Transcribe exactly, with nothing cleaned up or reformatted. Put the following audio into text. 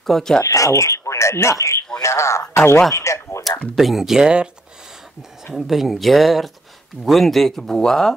کاکە ئەوە نا ئەوە بنگرد بنگرد گوندێک بووە.